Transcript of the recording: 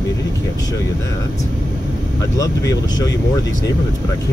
Community, can't show you that. I'd love to be able to show you more of these neighborhoods, but I can't.